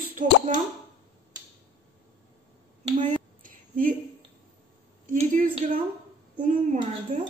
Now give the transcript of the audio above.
Toplam maya 700 gram unum vardı.